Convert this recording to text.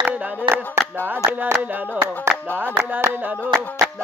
ላለ ላለ ላለ ላሎ ላለ ላለ ላሎ።